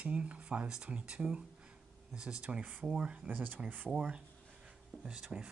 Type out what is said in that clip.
5 is 22, this is 24, this is 24, this is 24.